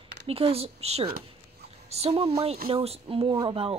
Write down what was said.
Because, sure, someone might know more about